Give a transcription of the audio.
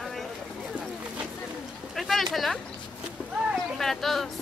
¿Es para el salón? Para todos.